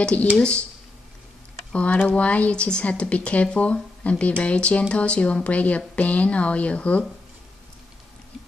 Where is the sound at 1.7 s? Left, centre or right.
Centre.